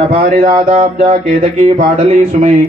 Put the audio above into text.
పారిజాతాబ్జ Ketaki పాటలీ సుమై.